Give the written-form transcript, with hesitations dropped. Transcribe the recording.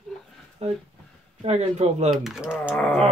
A dragon problem.